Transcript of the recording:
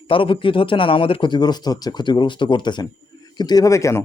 তার উপকৃত হচ্ছেন আর আমাদের ক্ষতিগ্রস্ত হচ্ছে, ক্ষতিগ্রস্ত করতেছেন। কিন্তু এভাবে কেন?